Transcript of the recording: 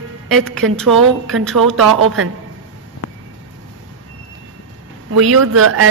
It control door open. We use the